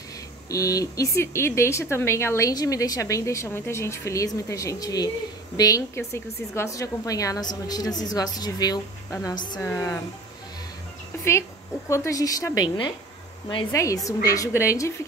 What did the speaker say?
E deixa também, além de me deixar bem, deixa muita gente feliz, muita gente bem, que eu sei que vocês gostam de acompanhar a nossa rotina, vocês gostam de ver o quanto a gente tá bem, né? Mas é isso, um beijo grande, fiquem